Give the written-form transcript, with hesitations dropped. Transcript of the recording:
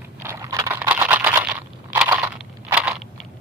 (no speech)